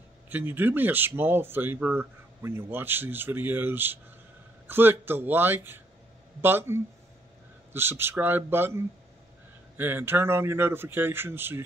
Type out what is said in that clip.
Can you do me a small favor when you watch these videos? Click the like button, the subscribe button, and turn on your notifications so you